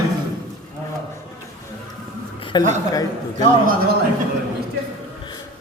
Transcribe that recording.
খালি খাই তো। খাওয়ার মাঝে ভালো।